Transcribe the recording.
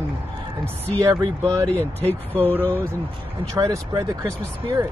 And see everybody and take photos and try to spread the Christmas spirit.